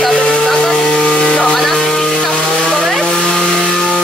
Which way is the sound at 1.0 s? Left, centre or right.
Left.